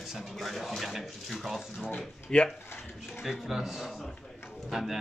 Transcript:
Sent to grave, you get an extra 2 cards to draw. Yep. Which is ridiculous. And then.